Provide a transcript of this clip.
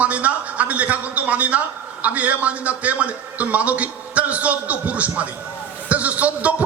মানি না, আমি লেখা গ্রন্থ মানি না, আমি এ মানি না, তে মানি। তুমি মানো কি? তাহলে 14 পুরুষ মানি। 14।